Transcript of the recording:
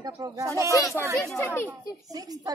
6:30।